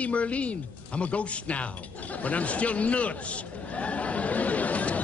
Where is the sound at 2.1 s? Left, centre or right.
Left.